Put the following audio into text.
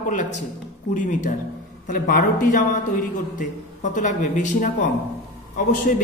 কাপড় লাগছে? 20 মিটার। তাহলে 12টি জামা তৈরি করতে কত লাগবে, বেশি না কম? অবশ্যই।